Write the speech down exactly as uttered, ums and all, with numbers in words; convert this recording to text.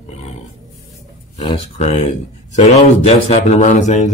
Mm. That's crazy. So those deaths happen around the same